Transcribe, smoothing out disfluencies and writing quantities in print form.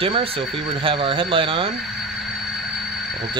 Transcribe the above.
Dimmer, so if we were to have our headlight on, it'll